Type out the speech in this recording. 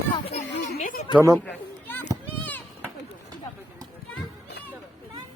Tamam.